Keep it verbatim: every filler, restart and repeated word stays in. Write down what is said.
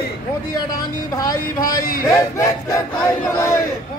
मोदी अडानी भाई भाई, बेच बेच कर खाई मलाई।